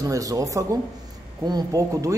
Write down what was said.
No esôfago, com um pouco do